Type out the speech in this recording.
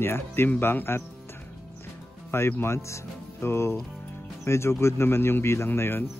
Niya, timbang at 5 months. So, medyo good naman yung bilang na yon.